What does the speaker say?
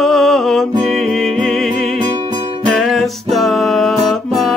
Me and stop my